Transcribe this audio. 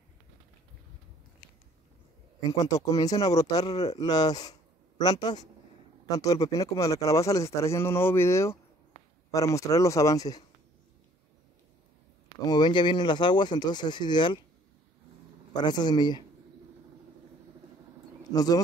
En cuanto comiencen a brotar las plantas, tanto del pepino como de la calabaza, les estaré haciendo un nuevo video para mostrarles los avances. Como ven, ya vienen las aguas, entonces es ideal para esta semilla. Nos vemos.